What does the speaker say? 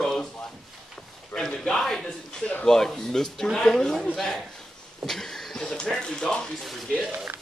And the guy doesn't sit up Like Mr. The guy goes in the back. Because apparently donkeys forget.